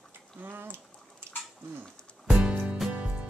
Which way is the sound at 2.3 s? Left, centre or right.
Right.